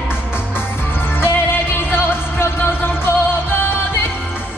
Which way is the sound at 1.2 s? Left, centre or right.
Left.